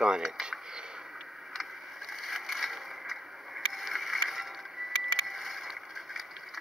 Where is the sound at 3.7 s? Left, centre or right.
Centre.